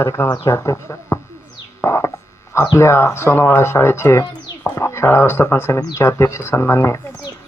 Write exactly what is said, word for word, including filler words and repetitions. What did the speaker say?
कार्यक्रमाचे अध्यक्ष, आपल्या सोनावळा शाळेचे शाळा व्यवस्थापन समितीचे अध्यक्ष सन्माननीय.